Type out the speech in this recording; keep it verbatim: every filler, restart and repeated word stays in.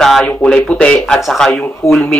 Yung kulay puti at saka yung whole meal.